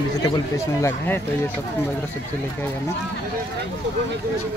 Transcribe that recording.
Vegetable बेचने लगा है, तो ये सब वगैरह सब्जी लेके आया मैं।